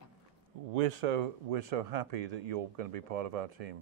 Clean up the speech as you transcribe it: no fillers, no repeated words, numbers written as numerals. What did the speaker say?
We're so happy that you're going to be part of our team.